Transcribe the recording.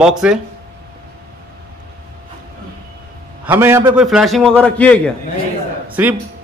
Box है। हमें यहाँ पे कोई फ्लैशिंग वगैरह की है क्या? सिर्फ।